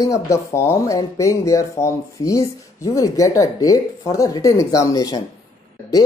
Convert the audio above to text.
Up the form and paying their form fees, you will get a date for the written examination. Day.